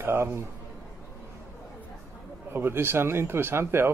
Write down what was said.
Karren. Aber das sind interessante.